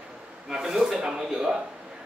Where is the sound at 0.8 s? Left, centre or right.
Centre.